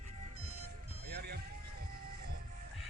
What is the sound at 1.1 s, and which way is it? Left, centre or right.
Vehicle, right.